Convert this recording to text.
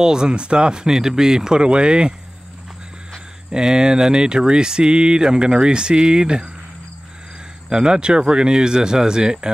And stuff need to be put away, and I need to reseed. I'm gonna reseed. I'm not sure if we're gonna use this as a